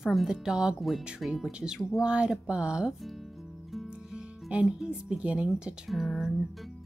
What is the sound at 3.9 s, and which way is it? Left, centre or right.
Music, centre.